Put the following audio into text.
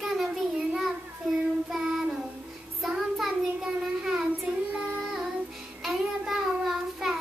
Gonna be an uphill battle. Sometimes you're gonna have to love. Ain't about how fast.